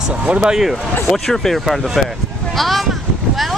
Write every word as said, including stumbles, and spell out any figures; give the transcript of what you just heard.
What about you? What's your favorite part of the fair? Um, well,